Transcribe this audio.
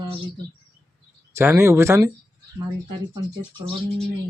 આવી તો. જાની, ઊભી થાની. મારી તારી પંચાયત કરવાની નહીં.